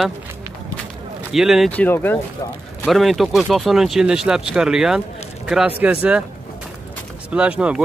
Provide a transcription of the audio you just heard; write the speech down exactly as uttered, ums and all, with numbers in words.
Yili necha yil aka? bir ming to'qqiz yuz to'qsoninchi yilda ishlab chiqarilgan. Kraskasi splashnoy.